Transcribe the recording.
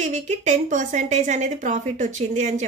టీవీకి 10% అనేది ప్రాఫిట్ వచ్చింది అని.